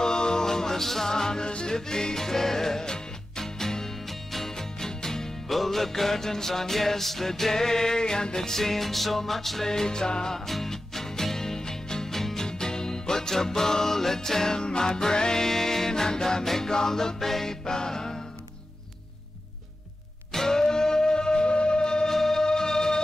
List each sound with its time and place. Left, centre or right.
0.0 s music: left
1.4 s music: left
4.1 s music: centre
4.5 s music: centre
5.5 s music: centre; by 8.4 s left
8.4 s music: centre
9.7 s music: left
10.4 s music: centre
12.4 s music: left
14.6 s music: left
15.4 s music: centre
20.3 s music: centre
22.0 s music: centre